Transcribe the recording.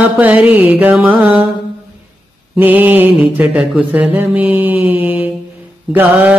పరిగమా నేనిచట కుశలమే. గా.